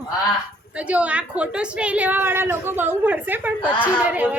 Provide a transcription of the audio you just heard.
તો જો આ ખોટો શ્રેય લેવા વાળા લોકો બહુ મળશે, પણ બચીને રહેવાનું.